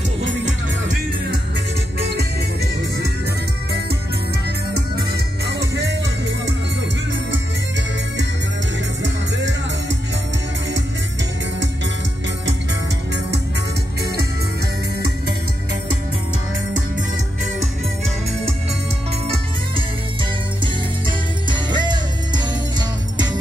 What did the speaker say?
Povão Menina Maravilha. Alô, Porto, um abraço, meu filho. A galera do Jessé Madeira.